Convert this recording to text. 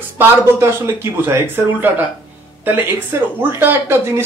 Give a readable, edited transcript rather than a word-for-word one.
বার বলতে আসলে কি বোঝায়? এক্স এর উল্টাটা। তাহলে এক্স এর উল্টা একটা জিনিস।